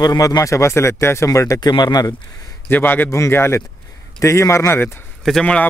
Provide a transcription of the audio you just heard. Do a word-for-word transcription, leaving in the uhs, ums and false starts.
मधमाशा बसलेल्या आहेत त्या शंभर टक्के मरणार आहेत. जे बागेत भुंगे आलेत तेही मरणार आहेत. त्याच्यामुळे.